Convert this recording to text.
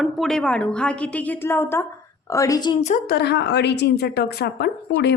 पुढे वाढवू. हा किती घेतला होता? 2.5 इंच. तर हा 2.5 इंच टक्स आपण पुढे.